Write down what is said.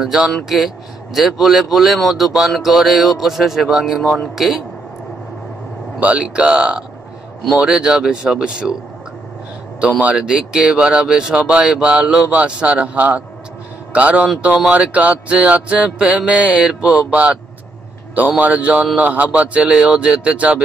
জনকে, যে ফুলে ফুলে মধুপান করে অবশেষে ভাঙে মনকে। বালিকা, মরে যাবে সব সুখ, তোমার দিকে বাড়াবে সবাই ভালোবাসার হাত, কারণ তোমার কাছে আছে প্রেমের প্রবাদ। তোমার জন্য হাবা চেলেও যেতে চাবে।